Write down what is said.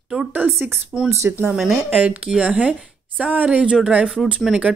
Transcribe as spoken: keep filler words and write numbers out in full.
Total six spoons जितना मैंने add किया है। सारे जो ड्राई फ्रूट्स मैंने कट।